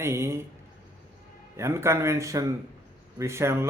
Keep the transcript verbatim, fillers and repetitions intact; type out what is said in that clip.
N convention విషయంలో.